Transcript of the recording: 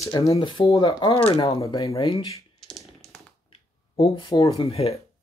And then the 4 that are in Armourbane range, all 4 of them hit.